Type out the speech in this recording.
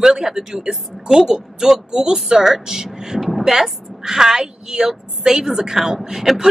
Really have to do is Google, do a Google search, best high yield savings account, and put